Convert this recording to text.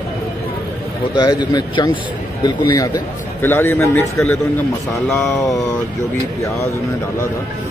होता है जिसमें चंक्स बिल्कुल नहीं आते। फिलहाल ये मैं मिक्स कर लेता हूँ इनका मसाला और जो भी प्याज उन्होंने डाला था।